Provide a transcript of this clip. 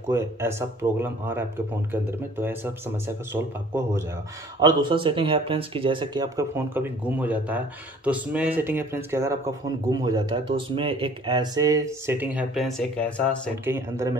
कोई ऐसा प्रॉब्लम आ रहा है आपके फ़ोन के अंदर में, तो ऐसा समस्या का सॉल्व आपको हो जाएगा। और दूसरा सेटिंग है फ्रेंड्स कि जैसे कि आपका फ़ोन कभी गुम हो जाता है तो उसमें सेटिंग है फ्रेंड्स कि अगर आपका फ़ोन गुम हो जाता है तो उसमें एक ऐसे सेटिंग है फ्रेंड्स, एक ऐसा सेट के ही अंदर में।